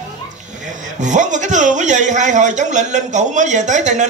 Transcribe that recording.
Vâng, và kính thưa quý vị, hai hồi chống lệnh linh cũ mới về tới Tây Ninh.